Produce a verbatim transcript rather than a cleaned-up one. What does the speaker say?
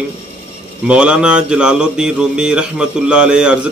मौलाना जलालुद्दीन रूमी रहमतुल्लाह अलैह अर्ज़।